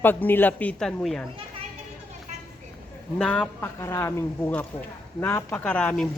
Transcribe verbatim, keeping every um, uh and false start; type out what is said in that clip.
Pag nilapitan mo yan, napakaraming bunga po. Napakaraming.